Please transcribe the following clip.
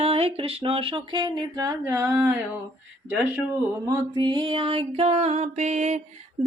কৃষ্ণ সুখে নিদ্রা যায়। যশোমতী আজ্ঞা পেয়ে।